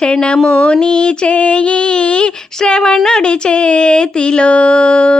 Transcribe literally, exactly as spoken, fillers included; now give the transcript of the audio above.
క్షణము నీ చేయి శ్రవణుడి చేతిలో.